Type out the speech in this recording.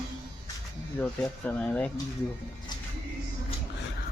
જો ટ્રેક્ટર અહીં રાખી દીધું.